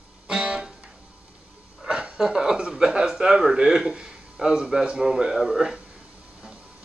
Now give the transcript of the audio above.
That was the best ever, dude. That was the best moment ever.